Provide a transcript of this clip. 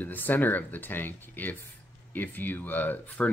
The center of the tank if you